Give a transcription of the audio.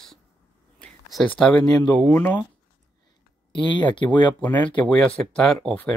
Se está vendiendo uno y aquí voy a poner que voy a aceptar oferta.